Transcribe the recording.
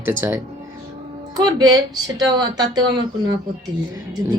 চায়? করবে, সেটাও, তাতেও আমার কোনো আপত্তি নেই যদি।